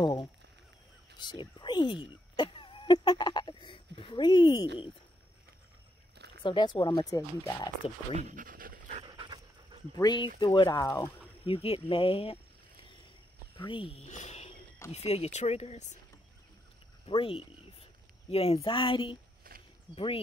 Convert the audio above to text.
Shit, breathe. Breathe. So that's what I'm going to tell you guys, to breathe. Breathe through it all. You get mad, breathe. You feel your triggers, breathe. Your anxiety, breathe.